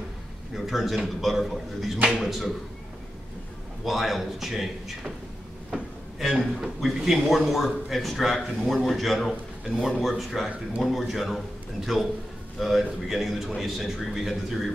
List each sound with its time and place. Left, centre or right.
0.6 s a man's voice: centre
3.8 s a man's voice: centre
5.7 s a sound: centre
6.4 s a man's voice: centre